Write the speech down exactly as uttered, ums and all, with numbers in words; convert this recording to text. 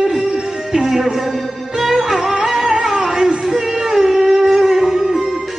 着爱心。